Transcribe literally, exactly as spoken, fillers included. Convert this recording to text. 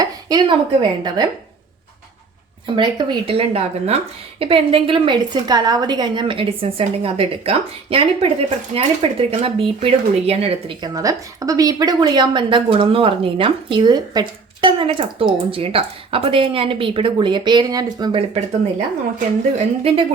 ഇനി നമുക്ക് വേണ്ടത് നമ്മുടെയൊക്കെ വീട്ടിലുണ്ടാകുന്ന ഇപ്പോൾ എന്തെങ്കിലും മെഡിസിൻ കാലാവധി കഴിഞ്ഞ മെഡിസിൻസ് ഉണ്ടെങ്കിൽ അതെടുക്കാം. ഞാനിപ്പോൾ എടുത്ത ഞാനിപ്പോൾ എടുത്തിരിക്കുന്ന ബി പിയുടെ ഗുളികയാണ് എടുത്തിരിക്കുന്നത്. അപ്പോൾ ബി പിയുടെ ഗുളികയാകുമ്പോൾ എന്താ ഗുണം എന്ന് പറഞ്ഞു കഴിഞ്ഞാൽ ഇത് പെട്ടെന്ന് തന്നെ ചത്തു പോവുകയും ചെയ്യും കേട്ടോ. അപ്പോൾ അതേ ഞാൻ ബി പിയുടെ ഗുളിക പേര് ഞാൻ വെളിപ്പെടുത്തുന്നില്ല. നമുക്ക് എന്ത് എന്തിൻ്റെ.